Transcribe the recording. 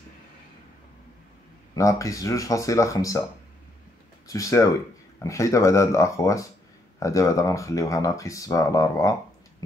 ناقص 2.5 تساوي، نحيدها بعد هاد الأقواس، هذا بعدا غنخليوها ناقص 7 على 4.